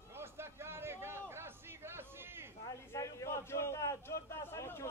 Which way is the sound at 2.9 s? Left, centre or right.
Left.